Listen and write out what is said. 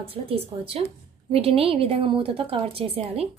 బాక్స్లో తీసుకోవచ్చు. వీటిని ఈ విధంగా మూతతో కవర్ చేసేయాలి.